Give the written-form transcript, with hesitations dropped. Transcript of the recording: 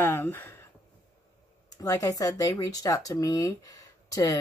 Like I said, they reached out to me to